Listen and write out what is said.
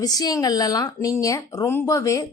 விஷயங்கள்லாம் நீங்க ரொம்பவே